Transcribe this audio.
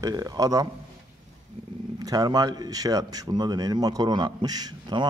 Adam termal şey atmış. Bunun adı neydi? Makaron atmış. Tamam.